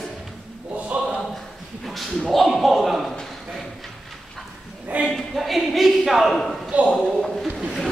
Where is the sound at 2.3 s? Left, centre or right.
Centre.